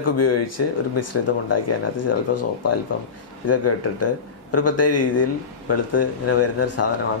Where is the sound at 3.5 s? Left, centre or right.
Left.